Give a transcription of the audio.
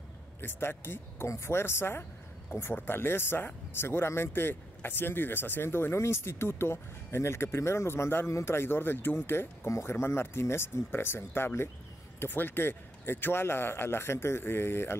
Está aquí con fuerza, con fortaleza, seguramente haciendo y deshaciendo en un instituto en el que primero nos mandaron un traidor del Yunque, como Germán Martínez, impresentable, que fue el que echó a la gente,